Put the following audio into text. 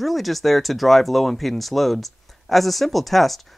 Really just there to drive low impedance loads. As a simple test,